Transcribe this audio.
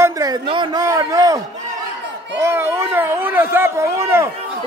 Londres, no, no, no. Oh, uno, uno, sapo, uno.